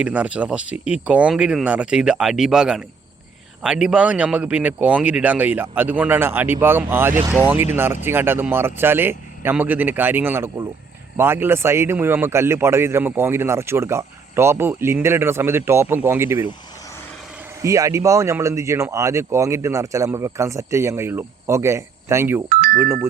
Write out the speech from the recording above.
നിറച്ചതാണ് first. ഈ concrete നിറച്ച ഇത് അടിഭാഗമാണ്. അടിഭാഗം നമുക്ക് പിന്നെ കോൺക്രീറ്റ് ഇടാൻ കഴിയില്ല. അതുകൊണ്ടാണ് അടിഭാഗം ആദ്യം കോൺക്രീറ്റ് നിറച്ചിങ്ങാട്ട് അത് മറച്ചാലേ നമുക്ക് ഇതിന്റെ കാര്യങ്ങൾ നടക്കുള്ളൂ. ബാക്കിയുള്ള സൈഡ് മുഴുവൻ നമ്മൾ കല്ല് പടവ് ചെയ്തിട്ട് നമ്മൾ കോൺക്രീറ്റ് നിറച്ച് കൊടുക്കാം. ടോപ്പ് ലിൻഡലിടുന്ന സമയത്ത് ടോപ്പും കോൺക്രീറ്റ് വരും. ഈ അടിഭാഗം നമ്മൾ എന്ത് ചെയ്യണം? ആദ്യം കോൺക്രീറ്റ് നിറച്ചാൽ നമ്മൾ വെക്കാൻ സെറ്റ് ചെയ്യാൻ കഴിയുള്ളൂ. Okay, thank you. വീണ്ടും.